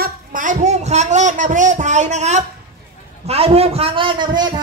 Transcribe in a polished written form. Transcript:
ไม้พุ่มครั้งแรกในประเทศไทยนะครับ ไม้พุ่มครั้งแรกในประเทศไทย